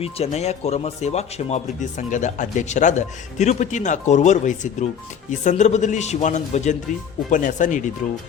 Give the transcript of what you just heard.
ಚೆನ್ನಯ್ಯ ಕೊರಮ ಸೇವಾ ಕ್ಷೇಮಾಭಿವೃದ್ಧಿ ಸಂಘದ ಅಧ್ಯಕ್ಷರಾದ ತಿರುಪತಿ ನಾ ಕೊರ್ವರ್ ವಹಿಸಿದ್ರು. ಈ ಸಂದರ್ಭದಲ್ಲಿ ಶಿವಾನಂದ್ ಭಜಂತ್ರಿ ಉಪನ್ಯಾಸ ನೀಡಿದರು.